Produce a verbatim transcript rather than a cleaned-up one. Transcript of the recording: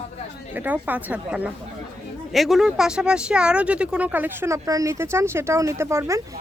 এটাও পাঁচ হাত পানা। এগুলোর পাশাপাশি আরও যদি কোনো কালেকশন আপনারা নিতে চান, সেটাও নিতে পারবেন।